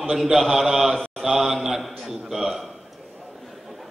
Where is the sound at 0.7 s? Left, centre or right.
Centre.